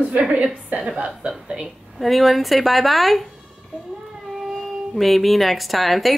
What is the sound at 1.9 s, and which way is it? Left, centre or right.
Speech, centre.